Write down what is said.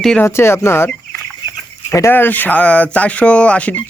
এটির হচ্ছে আপনার এটা 480।